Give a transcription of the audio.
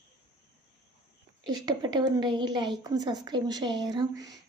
ഇഷ്ടപ്പെട്ടവരുണ്ടെങ്കിൽ ലൈക്കും സബ്സ്ക്രൈബും ഷെയറും.